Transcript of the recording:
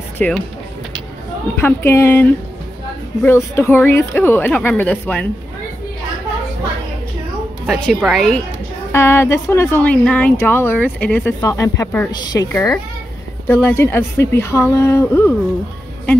Too. Pumpkin, real stories. Ooh, I don't remember this one. Is that too bright? This one is only $9. It is a salt and pepper shaker. The Legend of Sleepy Hollow. Ooh. And